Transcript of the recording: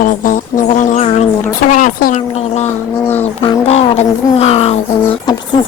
இருக்கு. இன்னைக்குள்ள நிறம் ஆரஞ்சு நிறம். ரிஷபராசி நண்பர்களே, நீங்கள் இப்போ வந்து ஒரு இன்ஜினியராக இருக்கீங்க. பிசினஸ்.